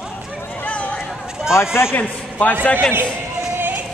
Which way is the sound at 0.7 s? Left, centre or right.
Left.